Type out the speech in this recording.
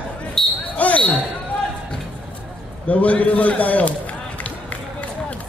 Ay! Double dribble tayo.